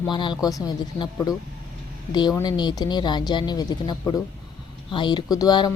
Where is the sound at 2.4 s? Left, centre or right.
Centre.